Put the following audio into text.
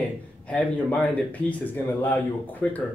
Having your mind at peace is going to allow you a quicker